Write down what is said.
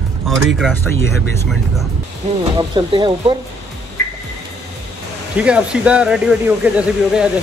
और एक रास्ता ये है बेसमेंट का। अब चलते हैं ऊपर। ठीक है, अब सीधा रेडी वेडी होके जैसे भी हो गया।